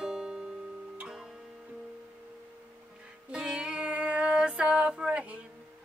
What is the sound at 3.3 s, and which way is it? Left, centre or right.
Music, centre.